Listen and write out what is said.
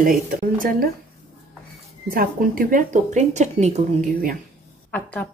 येतं. झालं, झाकून ठेवूया, तोपर्यंत चटणी करून घेऊया. आता.